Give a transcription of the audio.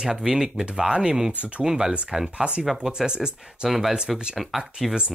Hat wenig mit Wahrnehmung zu tun, weil es kein passiver Prozess ist, sondern weil es wirklich ein aktives